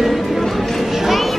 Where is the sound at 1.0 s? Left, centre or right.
Centre.